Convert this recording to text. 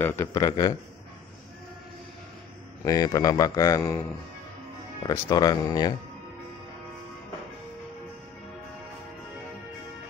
De Braga. Ini penampakan restorannya.